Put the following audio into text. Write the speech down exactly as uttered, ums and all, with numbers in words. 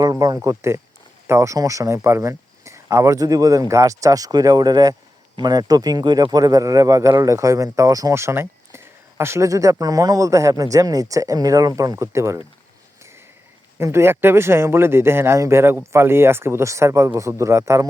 লালন পালন করতে, তাও সমস্যা নাই, পারবেন। আবার যদি বলেন ঘাস চাষ কইরা ওটারে মানে টপিং কইরা পরে বেড়ারে বা গারলটা খাওয়াইবেন, তাও সমস্যা নাই। আসলে যদি আপনার মনোবল থাকে, আপনি যেমনি ইচ্ছা এমনি লালন পালন করতে পারবেন। কিন্তু একটা বিষয় আমি বলে দিই, দেখেন আমি ভেড়া পালিয়ে আজকে বোধহয় চার পাঁচ বছর ধরে, তার।